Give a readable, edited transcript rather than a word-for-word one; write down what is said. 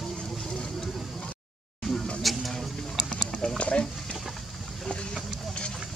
ទៅប្រេង។